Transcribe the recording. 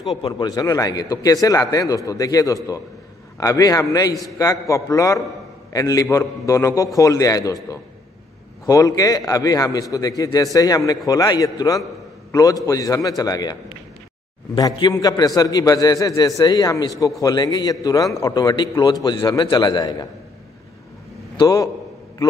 को open position में लाएंगे। तो कैसे लाते हैं दोस्तों, देखिए दोस्तों, अभी हमने इसका coupler and liver दोनों को खोल दिया है दोस्तों। खोल के अभी हम इसको देखिए, जैसे ही हमने खोला ये तुरंत क्लोज पोजीशन में चला गया। वैक्यूम का प्रेशर की वजह से जैसे ही हम इसको खोलेंगे ये तुरंत automatic close position में चला जाएगा। तो।